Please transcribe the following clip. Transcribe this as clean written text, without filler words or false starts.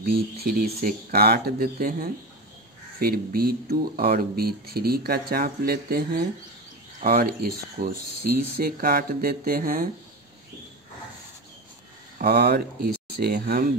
B3 से काट देते हैं। फिर B2 और B3 का चाप लेते हैं और इसको C से काट देते हैं और इसे हम।